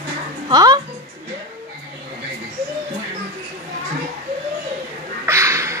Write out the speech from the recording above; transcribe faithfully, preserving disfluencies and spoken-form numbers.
Huh?